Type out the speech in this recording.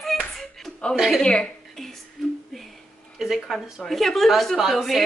Oh, right here. Is it Carnotaurus? I can't believe we're still filming.